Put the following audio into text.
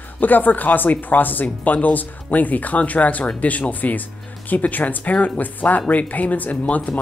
Look out for costly processing bundles, lengthy contracts, or additional fees. Keep it transparent with flat rate payments and month-to-month.